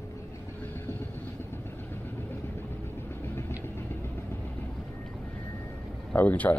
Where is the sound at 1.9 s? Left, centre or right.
Left.